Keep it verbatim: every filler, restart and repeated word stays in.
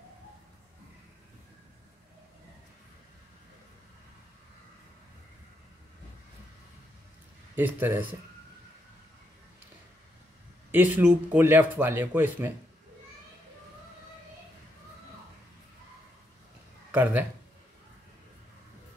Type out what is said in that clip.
इस तरह से इस लूप को लेफ्ट वाले को इसमें कर दें।